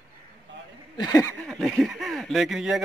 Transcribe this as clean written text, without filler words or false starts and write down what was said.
लेकिन ये।